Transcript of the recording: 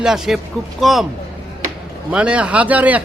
Shape খুব কম, মানে হাজারে।